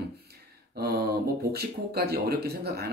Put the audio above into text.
뭐 복식호흡까지 어렵게 생각 안.